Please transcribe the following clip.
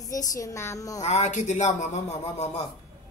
Chez maman. Ah, quitte là, maman, maman, maman.